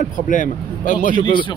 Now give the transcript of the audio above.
Le problème. Moi, je peux.